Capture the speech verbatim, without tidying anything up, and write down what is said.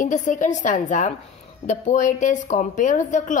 In the second stanza, the poetess compares the clock.